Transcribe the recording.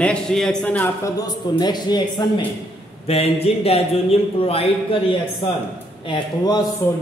next reaction है आपका दोस्तों, नेक्स्ट रिएक्शन में benzene diazonium chloride का रिएक्शन एक्वा